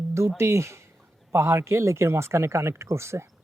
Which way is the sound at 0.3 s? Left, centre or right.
Right.